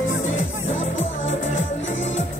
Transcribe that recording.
Заплакали.